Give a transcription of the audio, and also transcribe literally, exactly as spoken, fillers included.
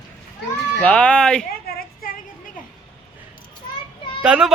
Bye Tanu.